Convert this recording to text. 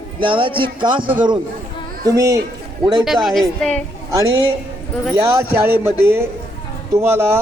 ज्ञानाची कास धरून तुम्ही उडायचं आहे आणि या शाळेमध्ये तुम्हाला.